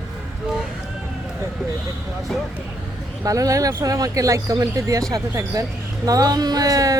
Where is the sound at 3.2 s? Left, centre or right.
Right.